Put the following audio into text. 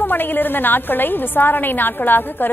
மருத்துவமனையில் இருந்த நாட்களை விசாரணை நாட்களாக.